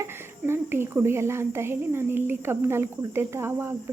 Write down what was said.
ನಾನು ಟೀ ಕುಡಿಯಲ್ಲ ಅಂತ ಹೇಳಿ ನಾನು ಇಲ್ಲಿ ಕಬ್ನಲ್ಲಿ ಕುಡಿದೆ. ದಾವ.